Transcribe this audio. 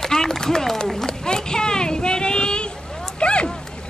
And crawl. Okay, ready? Go!